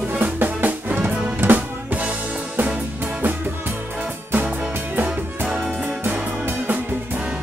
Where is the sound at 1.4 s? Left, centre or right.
Right.